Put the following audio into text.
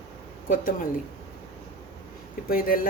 கொத்தமல்லி. இப்போ இதெல்லாம்.